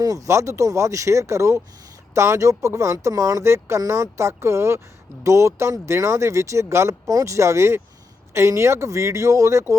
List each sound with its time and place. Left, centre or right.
0.0 s speech: right